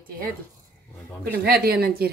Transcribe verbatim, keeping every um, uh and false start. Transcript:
هادي كلهم هادي أنا ندير.